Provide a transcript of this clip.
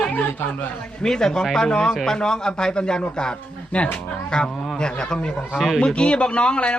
มีช่องด้วย มีแต่ของป้าน้องป้าน้องอภัยปัญญาโอกาส เนี่ย ครับเนี่ยเขามีของเขา เมื่อกี้บอกน้องอะไรนะ